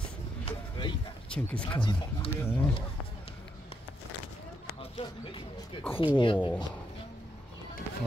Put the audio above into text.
Genghis Khan. Cool.